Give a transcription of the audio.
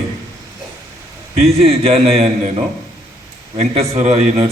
PG join అయ్యాను నేను వెంకటేశ్వర.